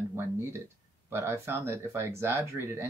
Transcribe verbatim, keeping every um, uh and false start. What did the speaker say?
When needed. But I found that if I exaggerated